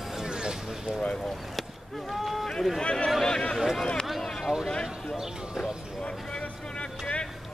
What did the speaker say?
It was the most miserable ride home. Yeah. What is it, like? Hour and a half, 2 hours? About 2 hours.